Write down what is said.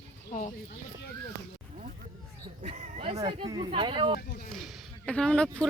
এখন আমরা ফুল।